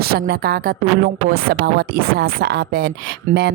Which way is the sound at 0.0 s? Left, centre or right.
Right.